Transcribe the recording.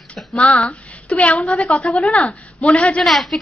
মা, তুমি এমন ভাবে কথা বলো না, মনে হয় যেন আফ্রিকা।